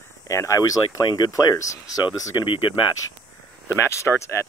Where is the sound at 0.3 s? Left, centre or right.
Left.